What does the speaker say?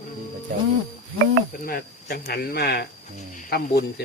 ที่พระเจ้าเฮ็ด เพิ่นมาจังหันมา แม่น ทำบุญ